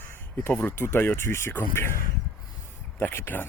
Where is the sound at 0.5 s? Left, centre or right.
Left.